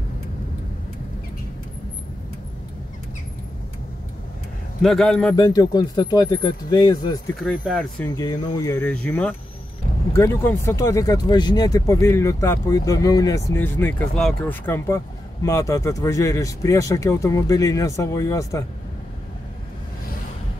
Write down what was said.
Na, galima bent jau konstatuoti, kad Waze'as tikrai persijungė į naują režimą. Galiu konstatuoti, kad važinėti po Vilnių tapo įdomiau, nes nežinai, kas laukia už kampo. Matot, atvažiuoja ir iš priešakio automobiliai ne savo juostą.